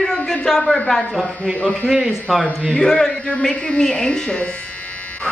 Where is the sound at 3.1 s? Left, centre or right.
Left.